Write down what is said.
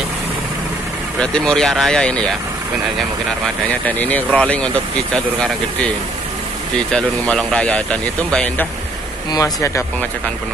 Berarti Muria Raya ini ya sebenarnya mungkin armadanya. Dan ini rolling untuk di jalur Karanggede, di jalur Gemolong Raya. Dan itu Mbak Endah masih ada pengecekan.